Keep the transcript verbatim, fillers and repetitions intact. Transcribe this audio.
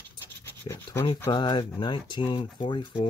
We got twenty-five, nineteen, forty-four.